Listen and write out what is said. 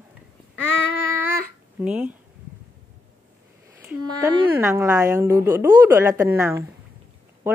Ah. Nih. Tenanglah yang duduk-duduklah tenang.